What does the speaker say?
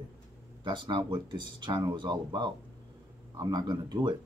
That's not what this channel is all about. I'm not going to do it.